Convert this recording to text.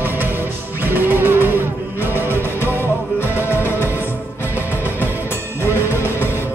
Union of lands.